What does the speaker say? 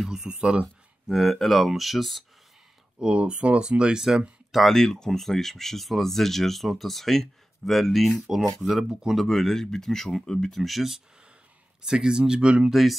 Hususları ele almışız. O sonrasında ise ta'lil konusuna geçmişiz. Sonra zecir, sonra tashih ve lin olmak üzere bu konuda böyle bitirmişiz. 8. bölümde ise